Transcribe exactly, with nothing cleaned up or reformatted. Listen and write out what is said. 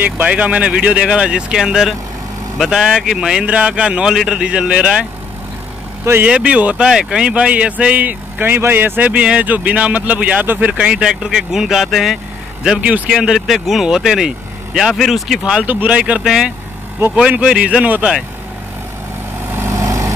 एक भाई का मैंने वीडियो देखा था जिसके अंदर बताया कि महिंद्रा का नौ लीटर डीजल ले रहा है। तो ये भी होता है, कई भाई ऐसे ही कई भाई ऐसे भी हैं जो बिना मतलब या तो फिर कई ट्रैक्टर के गुण गाते हैं जबकि उसके अंदर इतने गुण होते नहीं, या फिर उसकी फालतू बुराई करते हैं, वो कोई न कोई रीज़न होता है।